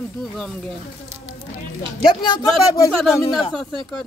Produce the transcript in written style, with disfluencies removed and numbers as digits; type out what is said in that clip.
12 an m gen. Depi nan kanpay prezidan nou la. 1950.